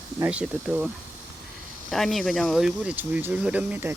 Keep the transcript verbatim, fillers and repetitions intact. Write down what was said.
날씨도 더워. 땀이 그냥 얼굴이 줄줄 흐릅니다.